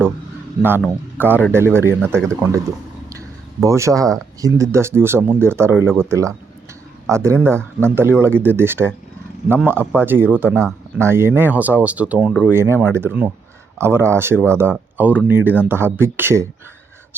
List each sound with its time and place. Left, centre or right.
1.2 s speech: centre